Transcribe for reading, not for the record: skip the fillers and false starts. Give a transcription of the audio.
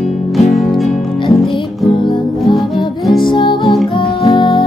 Nanti pulang mama bisa bakal.